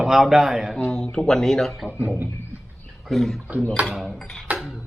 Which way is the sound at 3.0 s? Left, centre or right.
Centre.